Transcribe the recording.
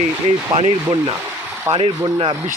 এই পানির বন্যা।